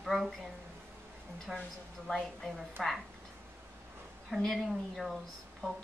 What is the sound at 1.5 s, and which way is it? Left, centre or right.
Speech, centre.